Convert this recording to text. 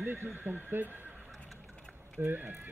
Lichtenstein.